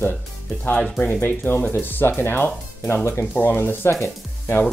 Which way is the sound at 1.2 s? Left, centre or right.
Left.